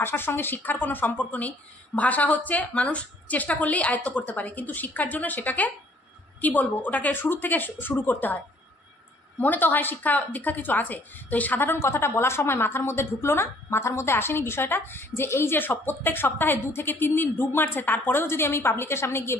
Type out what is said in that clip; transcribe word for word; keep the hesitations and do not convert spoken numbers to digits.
ভাষার সঙ্গে শিক্ষার কোনো সম্পর্ক নেই। ভাষা হচ্ছে মানুষ চেষ্টা করলেই আয়ত্ত করতে পারে, কিন্তু শিক্ষার জন্য সেটাকে কি বলবো, ওটাকে শুরু থেকে শুরু করতে হয়। মনে তো হয় শিক্ষা দীক্ষা কিছু আছে, তো এই সাধারণ কথাটা বলার সময় মাথার মধ্যে ঢুকলো না, মাথার মধ্যে আসেনি বিষয়টা যে এই যে সব প্রত্যেক সপ্তাহে দু থেকে তিন দিন ডুব মারছে, তারপরেও যদি আমি পাবলিকের সামনে গিয়ে।